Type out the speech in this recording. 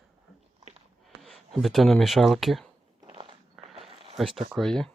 Бетономішалки. Ось такої.